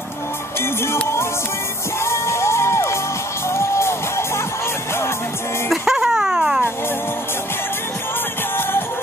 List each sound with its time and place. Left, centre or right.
0.9 s music: left
5.7 s music: centre